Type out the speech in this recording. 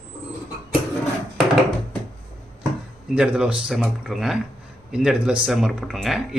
இந்த இடத்துல ஒரு சிசர் மார்க் போட்டுருங்க. இந்த இடத்துல சிசர் மார்க் போட்டுருங்க.